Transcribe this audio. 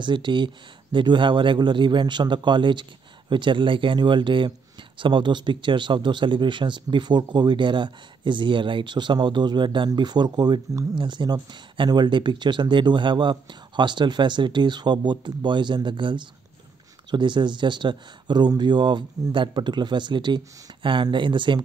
They do have a regular events on the college, which are like annual day. Some of those pictures of those celebrations before COVID era is here, right? So some of those were done before COVID, annual day pictures, and they do have a hostel facilities for both boys and the girls. So this is just a room view of that particular facility. And in the same